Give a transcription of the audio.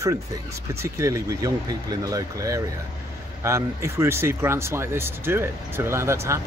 Different things, particularly with young people in the local area, if we receive grants like this to do it, to allow that to happen.